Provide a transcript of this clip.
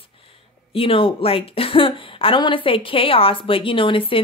You know, like, I don't want to say chaos, but, you know, in a sense,